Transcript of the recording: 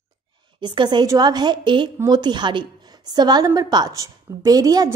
इसका सही जवाब है ए मोतिहारी। सवाल नंबर 5, बेरिया।